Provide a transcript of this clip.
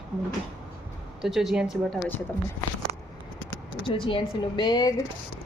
તો જો જીએનસી બતાવે છે તમને. તો જો જીએનસીનું બેગ.